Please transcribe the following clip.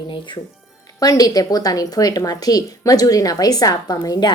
નાખ્યું. પંડિતે પોતાની ફોટમાંથી મજૂરીના પૈસા આપવા માંડ્યા.